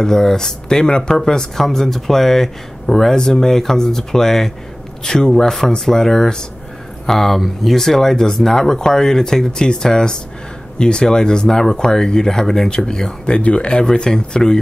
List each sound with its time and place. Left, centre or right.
0.0 s speech: centre
13.4 s speech: left